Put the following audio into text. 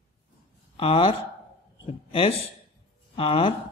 R S R.